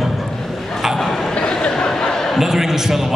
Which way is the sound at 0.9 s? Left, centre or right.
Centre.